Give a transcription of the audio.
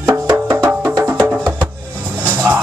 (no speech)